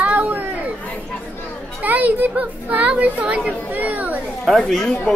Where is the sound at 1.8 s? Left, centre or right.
Right.